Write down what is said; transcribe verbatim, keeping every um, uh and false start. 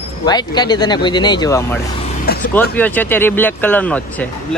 White ગાડી તને કોઈ દી નહીં જોવા મળે. સ્કોર્પિયો છે ત્યારે બ્લેક કલરનો જ છે.